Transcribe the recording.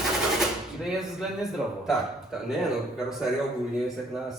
Czyli jest względnie zdrowo. Tak, nie no, karoseria ogólnie jest jak na